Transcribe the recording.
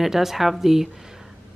It does have the